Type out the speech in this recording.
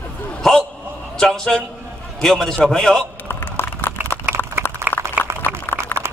好，掌声给我们的小朋友。